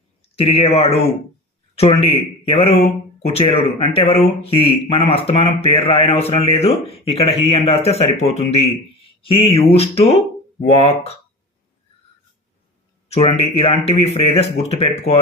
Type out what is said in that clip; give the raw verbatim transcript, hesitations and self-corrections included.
తిరిగేవాడు. చూడండి, ఎవరు? కుచేలుడు. అంటే ఎవరు? హీ. మనం అస్తమానం పేరు రాయనవసరం లేదు, ఇక్కడ హీ అని రాస్తే సరిపోతుంది. He used to walk. చూడండి, ఇలాంటివి ఫ్రేజెస్ గుర్తుపెట్టుకోవాలి.